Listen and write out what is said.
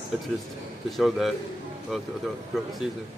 It's just to show that throughout the season.